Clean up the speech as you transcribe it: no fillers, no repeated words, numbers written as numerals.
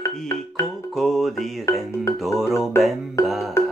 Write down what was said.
I koko di rentoro bemba.